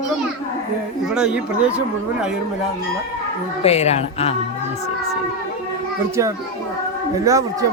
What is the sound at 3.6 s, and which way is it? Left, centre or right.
Speech, left.